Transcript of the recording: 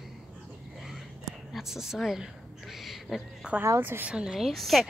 That's the sun. The clouds are so nice. Okay.